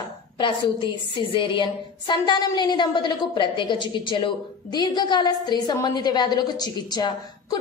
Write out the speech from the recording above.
ప్రసూతి, సిజేరియన్, సంతానం లేని దంపతులకు ప్రత్యేక చికిత్సలు, దీర్ఘకాల స్త్రీ సంబంధిత వ్యాధులకు చికిత్స.